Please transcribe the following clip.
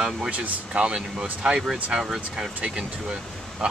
Which is common in most hybrids. However, it's kind of taken to a